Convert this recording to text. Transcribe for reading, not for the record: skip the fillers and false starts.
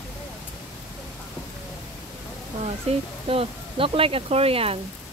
Oh, see? So, look like a Korean.